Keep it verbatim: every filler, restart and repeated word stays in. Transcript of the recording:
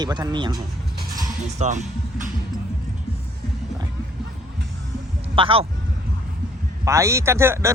ว่าท่านมีหยังให้ นี่ซอง ไป ไปเข้า ไปกันเถอะเดิน